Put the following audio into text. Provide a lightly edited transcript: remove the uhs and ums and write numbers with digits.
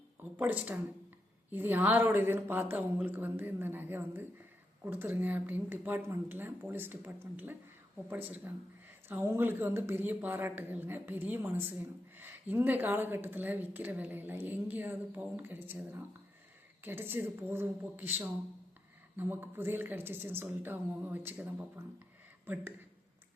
ஒப்படைச்சிட்டாங்க. இது யாரோட இதுன்னு பார்த்து அவங்களுக்கு வந்து இந்த நகை வந்து கொடுத்துருங்க அப்படின்னு டிபார்ட்மெண்ட்டில், போலீஸ் டிபார்ட்மெண்ட்டில் ஒப்படைச்சிருக்காங்க. ஸோ அவங்களுக்கு வந்து பெரிய பாராட்டுகள்ங்க. பெரிய மனசு வேணும். இந்த காலகட்டத்தில் விற்கிற விலையில எங்கேயாவது பவுன் கிடைச்சதுன்னா, கிடைச்சது போதும் பொக்கிஷம், நமக்கு புதையல் கிடச்சிச்சின்னு சொல்லிட்டு அவங்கவுங்க வச்சுக்க தான் பார்ப்பாங்க. பட்.